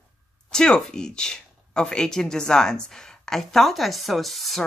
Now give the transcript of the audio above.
Two of each of 18 designs. I thought I saw